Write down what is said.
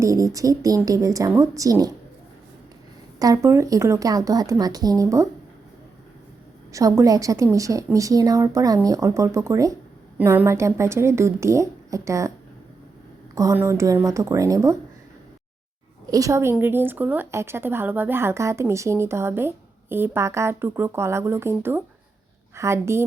দিয়ে দিচ্ছি 3 টেবিল চামচ চিনি। তারপর এগুলোকে আলতো হাতে মাখিয়ে নিব। সবগুলো একসাথে মিশিয়ে নেওয়ার পর আমি অল্প অল্প করে নর্মাল টেম্পারেচারে দুধ দিয়ে একটা ঘন ডোয়ের মতো করে নেব। এই সব ইনগ্রিডিয়েন্টসগুলো একসাথে ভালোভাবে হালকা হাতে মিশিয়ে নিতে হবে। এই পাকা টুকরো কলাগুলো কিন্তু হাত দিয়ে।